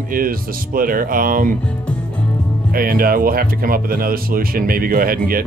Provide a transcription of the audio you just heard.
Is the splitter, and we'll have to come up with another solution. Maybe go ahead and get